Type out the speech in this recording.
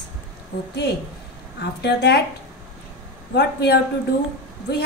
Okay. After that, what we have to do? We